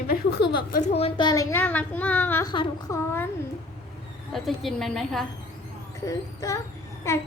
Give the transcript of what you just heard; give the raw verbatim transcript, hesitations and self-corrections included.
ปลาทูคือแบบปลาทูมันตัวเล็กน่ารักมากอะค่ะทุกคน แล้วจะกินมันไหมคะ คือก็อยาก